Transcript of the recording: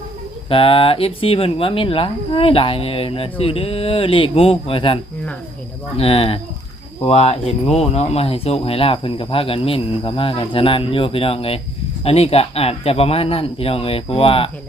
ก็ FC เพิ่นก็มาเม่นหลายหลายเลยนะซื้อเด้อเลขงูว่าซั่น น่ะเห็นแล้วบ่ เพราะว่าเห็นงูเนาะมาให้โชคให้ลาภเพิ่นก็พากันเม่นเข้ามากันสนั่นอยู่พี่น้องเอ้ยอันนี้ก็อาจจะประมาณนั้นพี่น้องเอ้ยเพราะว่า เห็น